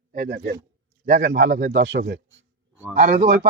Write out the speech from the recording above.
এই দেখেন, দেখেন ভালো করে দর্শকের। আর ওই।